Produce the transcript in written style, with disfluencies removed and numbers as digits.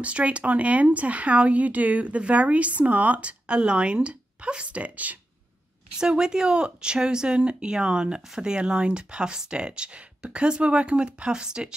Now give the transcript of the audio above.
Straight on in to how you do the very smart aligned puff stitch. So with your chosen yarn for the aligned puff stitch, because we're working with puff stitch